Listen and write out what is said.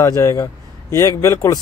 आ जाएगा। ये एक बिल्कुल।